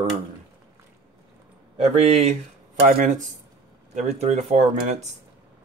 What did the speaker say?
Burn. Every 5 minutes, every 3 to 4 minutes.